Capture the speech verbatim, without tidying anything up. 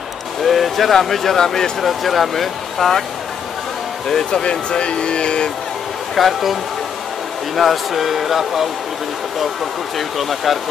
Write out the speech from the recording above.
E, Dzieramy, dzieramy, jeszcze raz dzieramy. Tak. E, Co więcej, e, karton i nasz e, Rafał, który będzie startował w konkursie jutro na karton.